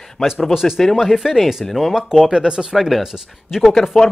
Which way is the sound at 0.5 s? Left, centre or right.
Centre.